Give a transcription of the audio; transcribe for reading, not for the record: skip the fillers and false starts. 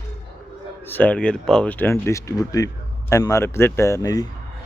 Side gear, power steering, distributor, MRF دے tyre نیں جی۔